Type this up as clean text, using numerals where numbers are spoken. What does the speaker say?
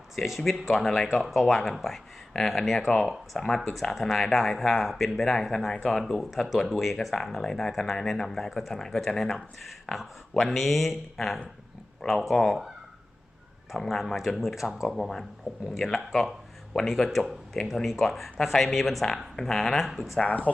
เสียชีวิตก่อนอะไรก็ว่ากันไปอันนี้ก็สามารถปรึกษาทนายได้ ถ้าเป็นไปได้ทนายก็ดูถ้าตรวจดูเอกสารอะไรได้ทนายแนะนำได้ก็ทนายก็จะแนะนำ วันนี้ เราก็ ทำงานมาจนมืดค่ำก็ประมาณ6 โมงเย็นละก็วันนี้ก็จบเพียงเท่านี้ก่อน ถ้าใครมีปัญหานะปรึกษาข้อ